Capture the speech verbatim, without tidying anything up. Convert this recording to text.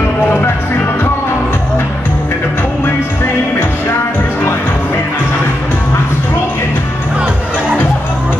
On the backseat of a car, and the police came and shined his light on me, and I said, I'm smoking.